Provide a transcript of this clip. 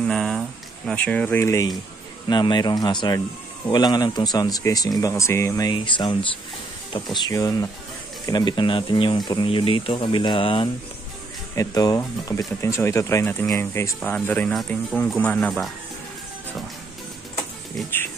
Na flasher relay na mayroong hazard. Wala nga lang tong sounds guys, yung iba kasi may sounds. Tapos yun, kinabit na natin yung tornilyo dito, kabilaan. Ito, nakabit natin. So ito try natin ngayon guys, paandarin natin kung gumana ba. So, switch.